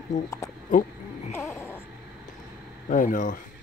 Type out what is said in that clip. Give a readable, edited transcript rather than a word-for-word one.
Oh, I know.